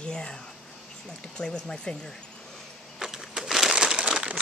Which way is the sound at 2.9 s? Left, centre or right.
Centre.